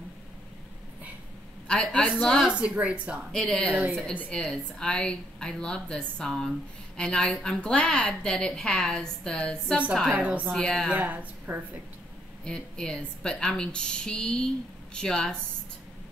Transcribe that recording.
I love. It's a great song. It is. Really is. It is. I love this song, and I'm glad that it has the subtitles. On it. Yeah, it's perfect. It is. But I mean, she just.